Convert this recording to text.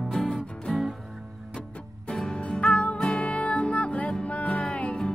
I will not let my